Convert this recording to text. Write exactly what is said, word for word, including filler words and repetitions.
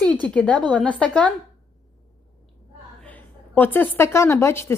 Тільки, да, була? На стакан? Оце з стакана, бачите,